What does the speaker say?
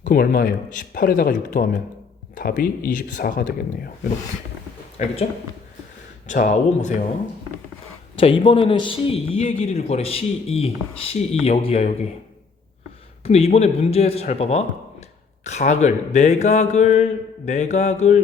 그럼 얼마예요? 18에다가 6 더하면 답이 24가 되겠네요. 이렇게. 알겠죠? 자, 5번 보세요. 자, 이번에는 CE의 길이를 구하래. CE. CE 여기야, 여기. 근데 이번에 문제에서 잘 봐봐. 각을, 내각을.